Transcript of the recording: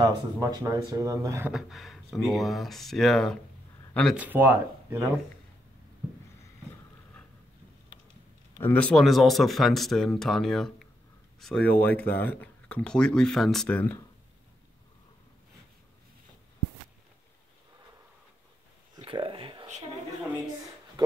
House is much nicer than the last. Yeah. And it's flat, you know? And this one is also fenced in, Tanya. So you'll like that. Completely fenced in. Okay. This one needs. Go.